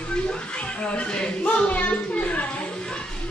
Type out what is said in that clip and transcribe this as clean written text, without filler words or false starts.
Oh, I see. Mommy, I'm.